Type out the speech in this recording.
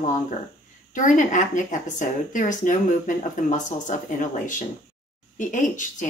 Longer. During an apneic episode, there is no movement of the muscles of inhalation. The H